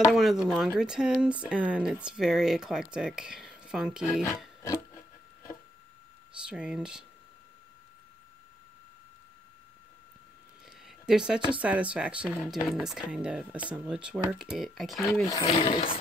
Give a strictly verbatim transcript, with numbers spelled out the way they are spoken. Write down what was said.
Another one of the longer tins, and it's very eclectic, funky, strange. There's such a satisfaction in doing this kind of assemblage work. It, I can't even tell you, it's